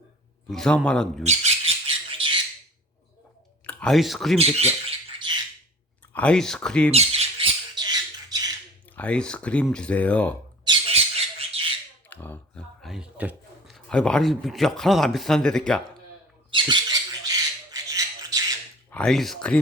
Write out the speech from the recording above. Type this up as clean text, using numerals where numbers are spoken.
뭐 이상한 말하는 줄. 아이스크림 새끼야. 아이스크림. 아이스크림 주세요. 아, 아이, 진짜. 아이, 말이 진짜 하나도 안 비싼데, 새끼야. 아이스크림.